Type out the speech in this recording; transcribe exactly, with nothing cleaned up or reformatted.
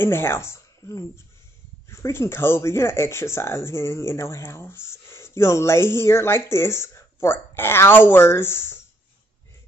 In the house. Freaking COVID. You're not exercising in, in no house. You're gonna lay here like this for hours.